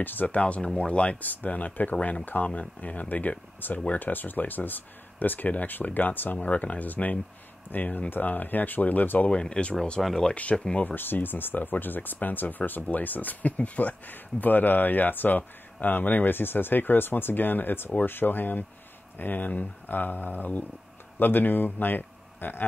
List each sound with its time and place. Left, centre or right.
0.0 s speech: left
0.4 s speech: left
1.2 s speech: left
9.3 s speech: centre
10.0 s speech: centre
10.3 s speech: left
11.0 s speech: left